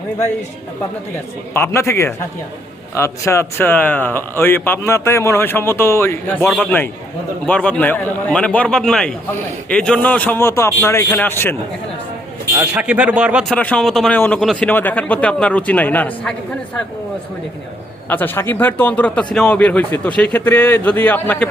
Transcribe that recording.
আমি ভাই পাবনা থেকে আসছি। পাবনা থেকে? সাথিয়া। আচ্ছা আচ্ছা, ওই পাবনাতে মনে হয় সম্ভবত ওই বরবাদ নাই, বরবাদ নাই মানে বরবাদ নাই, এই জন্য সম্ভবত আপনারা এখানে আসছেন। আর সাকিব ভাইয়ের বরবাদ ছাড়া সম্ভবত মানে অন্য কোনো সিনেমা দেখার প্রতি আপনার রুচি নাই না? সাকিব খানের ছাড়া কোনো ছবি দেখিনি আমি। আচ্ছা, সাকিব ভাইয়ের তো অন্তরাত্মা সিনেমা বের হয়েছে, তো সেই ক্ষেত্রে যদি আপনাকে